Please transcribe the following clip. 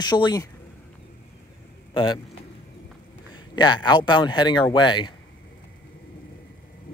Initially, but yeah, outbound heading our way.